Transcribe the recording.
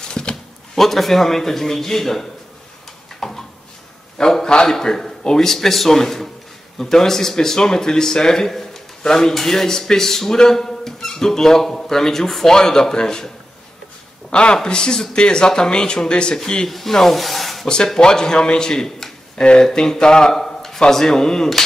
Outra ferramenta de medida é o caliper ou espessômetro. Então esse espessômetro ele serve para medir a espessura do bloco, para medir o foil da prancha. Ah, preciso ter exatamente um desse aqui? Não. Você pode realmente tentar fazer um.